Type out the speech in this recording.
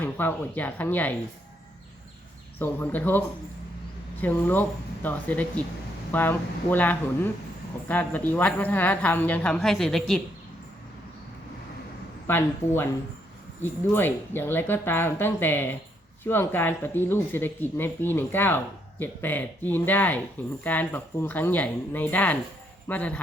แห่งความอดอยากครั้งใหญ่ ส่งผลกระทบ เชิงลบต่อเศรษฐกิจ ความโกลาหลของการปฏิวัติวัฒนธรรมยังทำให้เศรษฐกิจ ปั่นป่วน อีกด้วย อย่างไรก็ตามตั้งแต่ช่วงการปฏิรูปเศรษฐกิจในปี 1978 จีนได้เห็นการปรับปรุงครั้งใหญ่ในด้านมาตรฐาน